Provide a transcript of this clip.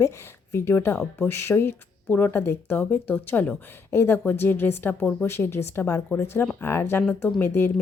ভিডিওটা অবশ্যই পুরোটা দেখতে হবে। তো চলো, এই দেখো যে ড্রেসটা পরবো সেই ড্রেসটা বার করেছিলাম। আর জানো তো মেয়েদের।